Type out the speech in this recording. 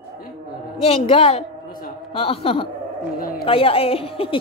Ora. Nyenggol. Masa? Heeh. Kayake.